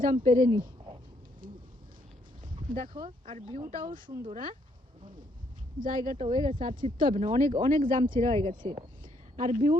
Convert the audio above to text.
জাম পেরে নি। দেখো, আর ভিউটাও সুন্দর। হ্যাঁ, জায়গাটা হয়ে গেছে, আর ছিটতে হবে না, অনেক অনেক জাম ছেঁড়া হয়ে গেছে। আর ভিউ।